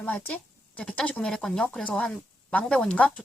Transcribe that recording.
얼마였지? 제가 100장씩 구매를 했거든요. 그래서 한 1,500원인가?